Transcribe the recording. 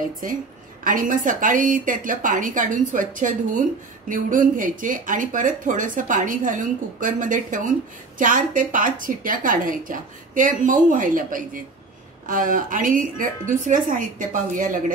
आणि मग सकाळी त्यातलं पाणी काढून स्वच्छ धुवून निवडून घ्यायचे आणि परत थोडंसं पाणी घालून कुकरमध्ये ठेवून 4 ते 5 शिट्ट्या काढायच्या, ते मऊ व्हायला पाहिजे. आणि दुसरं साहित्य पाहूया. लगड्या.